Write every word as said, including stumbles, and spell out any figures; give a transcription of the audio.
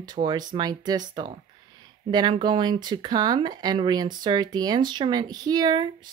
Towards my distal. Then I'm going to come and reinsert the instrument here.